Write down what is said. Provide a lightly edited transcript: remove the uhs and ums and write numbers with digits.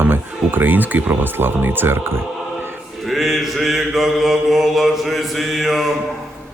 Української православної церкви. Иже егда глаголаше сия.